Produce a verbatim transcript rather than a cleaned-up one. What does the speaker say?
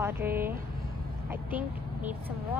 Water. I think need some water.